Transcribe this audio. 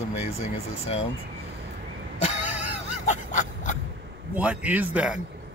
Amazing as it sounds. What is that?